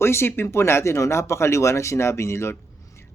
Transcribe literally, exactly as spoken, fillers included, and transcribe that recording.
O isipin po natin, no, napakaliwanag sinabi ni Lord.